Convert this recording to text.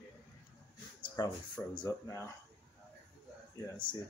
It's probably froze up now. Yeah, see.